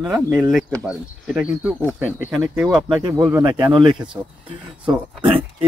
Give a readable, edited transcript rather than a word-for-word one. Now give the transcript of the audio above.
আপনারা মেল লিখতে পারেন, এটা কিন্তু ওপেন, এখানে কেউ আপনাকে বলবে না কেন লিখেছো। সো।